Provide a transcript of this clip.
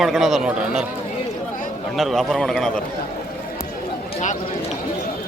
ಮಾಡ್ಕೊಳದಾರ ನೋಡ್ರಿ ಅಣ್ಣಾರು. ಅಣ್ಣಾರು ವ್ಯಾಪಾರ ಮಾಡ್ಕೊಳದಾರ.